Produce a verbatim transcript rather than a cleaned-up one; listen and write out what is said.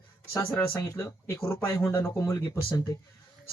सासऱ्याला सांगितलं, एक रुपये हुंडा नको, मुलगी पसंत आहे.